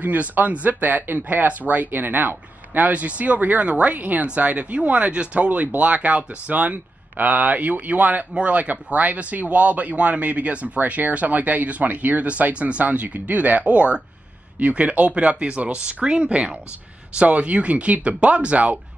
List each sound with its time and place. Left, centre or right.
0.0 s speech: right